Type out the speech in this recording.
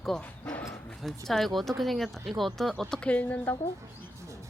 이거. 자, 이거 어떻게 생겼? 이거 어떻게 읽는다고?